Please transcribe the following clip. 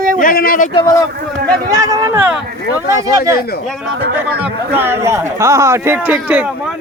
এক না দেখতে বলো। হ্যাঁ হ্যাঁ, ঠিক ঠিক ঠিক।